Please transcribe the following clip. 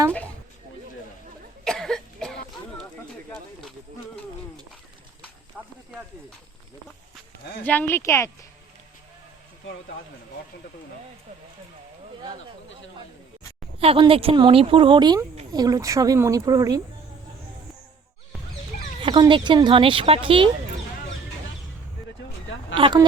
Junglee cat. এখন দেখছেন মণিপুর হরিণ, এগুলো সবই মণিপুর হরিণ। এখন দেখছেন ধনেশ পাখি। এখন।